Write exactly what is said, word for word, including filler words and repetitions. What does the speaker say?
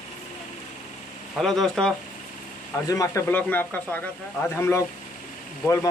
Hello दोस्तों, Arjun master blog में आपका स्वागत है। आज हम लोग बोल।